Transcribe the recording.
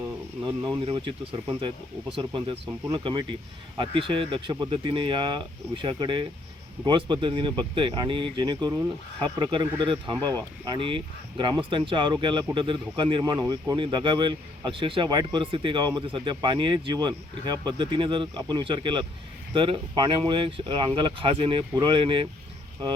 नवनिर्वाचित सरपंच आहेत, उपसरपंच आहेत, संपूर्ण कमिटी अतिशय दक्ष पद्धतीने या विषयाकडे डोळस पद्धतीने बघते आणि जेणेकरून हा प्रकरण कुठेतरी थांबावा आणि ग्रामस्थांच्या आरोग्याला कुठेतरी धोका निर्माण होईल, कोणी दगावेल. अक्षरशः वाईट परिस्थिती आहे गावामध्ये सध्या. पाणी हे जीवन ह्या पद्धतीने जर आपण विचार केलात तर पाण्यामुळे अंगाला खाज येणे, पुरळ येणे.